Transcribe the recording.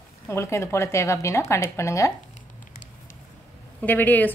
உங்களுக்கும் இது போல் தேவை அப்படின்னா கான்டாக்ட் பண்ணுங்கள். இந்த வீடியோ.